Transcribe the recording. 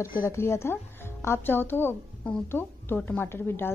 करके रख लिया था। आप चाहो तो टमाटर भी डाल।